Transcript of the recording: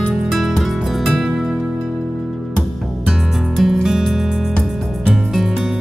(no speech)